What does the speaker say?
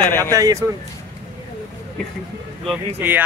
आता ये सुन। ये।